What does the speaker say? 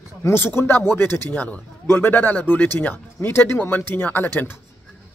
Musukundaa moo bee te tiɲaa noo la. Doolu be dadaa la, doolu ye tiɲaa. Niŋ ite diŋo maŋ tiɲaa, Ala tentu.